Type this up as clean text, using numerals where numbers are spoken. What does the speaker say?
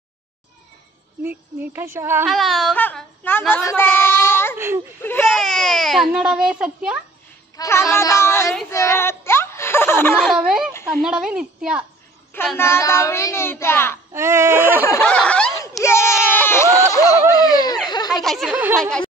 Ni kaisa. Hello. Namaste. ಕನ್ನಡವೇ ಸತ್ಯ. ಕನ್ನಡವೇ ಸತ್ಯ. ಕನ್ನಡವೇ ನಿತ್ಯ. ಕನ್ನಡವೇ ನಿತ್ಯ. Hai kaisa, hai kaisa.